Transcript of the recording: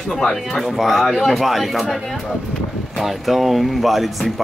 Não vale, desempate Não vale. Não vale, tá bom. Tá, então não vale desempate.